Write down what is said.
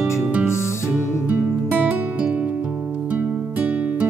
Too soon.